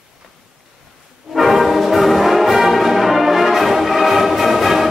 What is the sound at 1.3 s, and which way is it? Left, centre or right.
Brass instrument, centre.